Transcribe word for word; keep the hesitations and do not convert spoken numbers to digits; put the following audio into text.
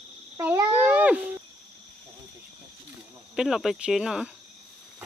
Bên lò bể chế nó.